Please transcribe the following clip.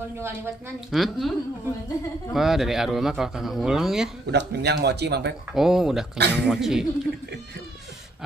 Hmm? Wah, dari Arul mah kalau kang ulang ya. Udah kenyang mochi, Mang Pek. Oh, udah kenyang mochi.